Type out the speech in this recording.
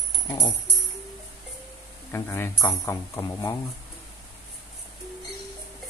Ô, cẩn thận em, còn một món nữa.